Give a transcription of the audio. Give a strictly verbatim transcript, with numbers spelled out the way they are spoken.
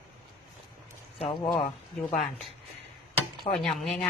สวอยู่บ้าน พ่อยำง่ายๆ